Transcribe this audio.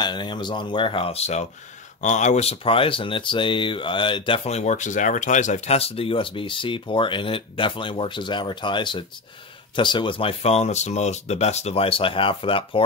An Amazon warehouse. So I was surprised, and it definitely works as advertised. I've tested the USB-C port, and it definitely works as advertised. It's tested with my phone. It's the best device I have for that port.